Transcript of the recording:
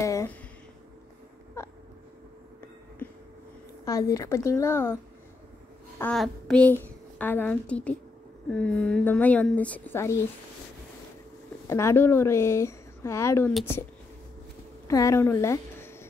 அது இருக்குது பார்த்தீங்களா, அப்பே அதை அமுத்திட்டு இந்த மாதிரி வந்துச்சு. சாரி, நடுவில் ஒரு ஆடு வந்துச்சு, வேறு ஒன்றும் இல்லை.